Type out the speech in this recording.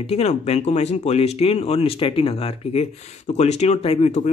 ठीक है ना, वैंकोमाइसिन, पॉलिस्टीन और निस्टैटिन अगार, ठीक है। तो कोलिस्टीन और ट्राइमिथोप्रिम।